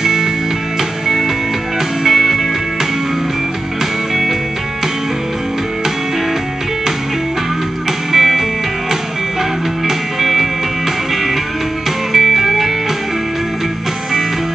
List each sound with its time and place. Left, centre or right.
0.0 s music: centre
1.0 s music: centre
8.1 s music: centre
9.8 s music: centre
12.1 s music: centre